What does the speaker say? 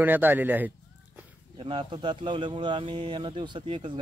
ठेवण्यात आलेले आहेत. यांना आता दात लावल्यामुळं आम्ही यांना दिवसात एकच.